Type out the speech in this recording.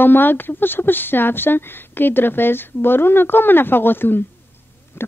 Ακριβώς όπως συνάφησαν και οι τροφές μπορούν ακόμα να φαγωθούν.